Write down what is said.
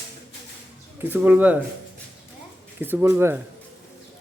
কিছু বলবা? কিছু বলবা?